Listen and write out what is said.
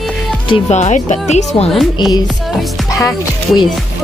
Divide, but this one is packed with